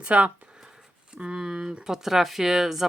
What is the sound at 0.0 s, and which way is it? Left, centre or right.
Speech, right.